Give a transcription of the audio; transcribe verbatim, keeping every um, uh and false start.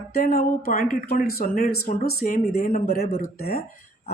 ಮತ್ತೆ ನಾವು ಪಾಯಿಂಟ್ ಇಟ್ಕೊಂಡು ಇಲ್ಲಿ ಸೊನ್ನೆ ಇಳಿಸ್ಕೊಂಡ್ರು ಸೇಮ್ ಇದೇ ನಂಬರೇ ಬರುತ್ತೆ.